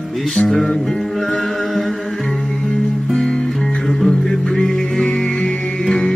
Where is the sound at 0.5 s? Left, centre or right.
Centre.